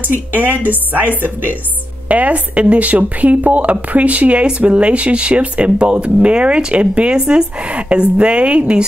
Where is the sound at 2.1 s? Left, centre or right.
Right.